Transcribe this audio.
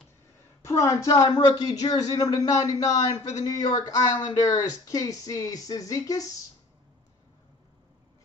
Primetime rookie jersey number 99 for the New York Islanders, Casey Cizikas.